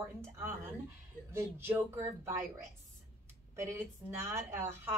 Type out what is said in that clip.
On the Joker virus, but it's not a hot.